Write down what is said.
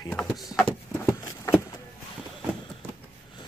Pelos.